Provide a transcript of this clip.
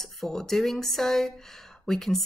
For doing so. We can